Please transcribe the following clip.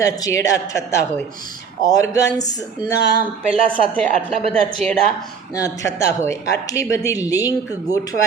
ચેડા થતા હોય, ઓર્ગન્સના પેલા સાથે આટલા બધા ચેડા થતા હોય, આટલી બધી લિંક ગોઠવાય.